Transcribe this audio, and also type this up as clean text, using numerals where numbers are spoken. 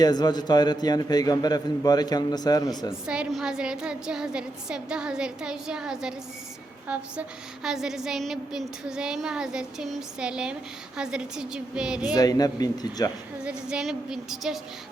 Ezvacı Tahireti yani Peygamber Efendimiz mübarek hanımını sayar mısın? Sayarım: Hazreti Hatice, Hazreti Sevde, Hazreti Ayşe, Hazreti Hafsa, Hazreti Zeynep bint Huzeyme, Hazreti Ümmü Seleme, Hazreti Cüveyriye, Zeynep binti Cahş. Hazreti Zeynep bint Cahş.